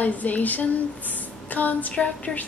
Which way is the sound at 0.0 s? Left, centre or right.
Left.